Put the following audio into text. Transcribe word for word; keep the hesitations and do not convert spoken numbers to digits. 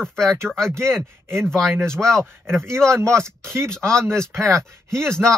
Factor again in Vine as well. And if Elon Musk keeps on this path, he is not